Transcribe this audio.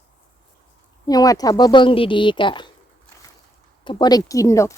ยังว่าถ้าบ่เบิ่งดีๆ ก็บ่ได้กินดอก